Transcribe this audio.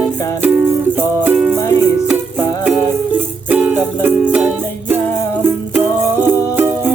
กันตอนไม่สบาย เป็นกำลังใจในยามท้อ